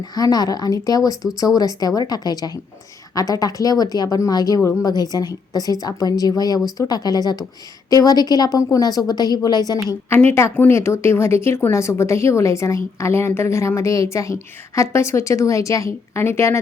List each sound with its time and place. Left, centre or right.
0.0 s a woman's voice: left
10.3 s speech: left